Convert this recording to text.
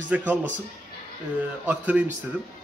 Bizde kalmasın, aktarayım istedim.